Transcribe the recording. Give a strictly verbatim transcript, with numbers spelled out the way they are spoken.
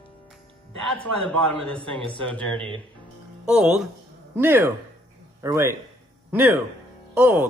That's why the bottom of this thing is so dirty. Old, new. Or wait, new, old.